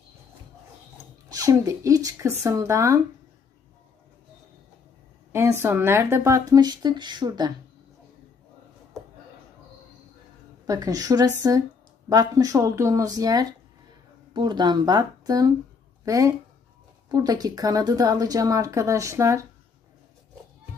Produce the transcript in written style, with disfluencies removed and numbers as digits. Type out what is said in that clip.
Şimdi iç kısımdan en son nerede batmıştık? Şurada. Bakın şurası batmış olduğumuz yer. Buradan battım ve buradaki kanadı da alacağım arkadaşlar.